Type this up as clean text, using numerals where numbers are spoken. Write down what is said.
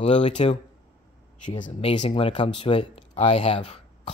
Lilitu, she is amazing when it comes to it. I have